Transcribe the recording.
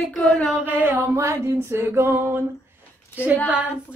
Coloré en moins d'une seconde. Chez.